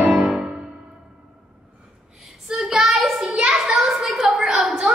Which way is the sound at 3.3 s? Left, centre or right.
Right.